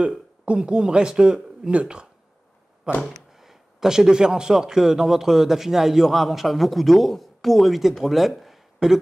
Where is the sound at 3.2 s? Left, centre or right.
Centre.